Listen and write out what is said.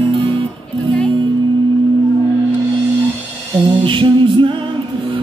Osiem znaków.